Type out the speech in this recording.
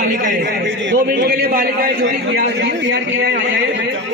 बालिकाएं 2 मिनट के लिए बालिकाएं जो भी गीत तैयार किया है आ जाए।